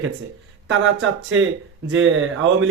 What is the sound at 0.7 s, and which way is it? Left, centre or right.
Speech, right.